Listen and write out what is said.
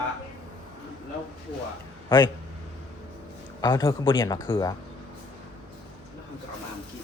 แล้วขั่ว เฮ้ย เออ เธอคือบ่เนียนมะเขือ แล้วมันก็เอามาเมื่อกี้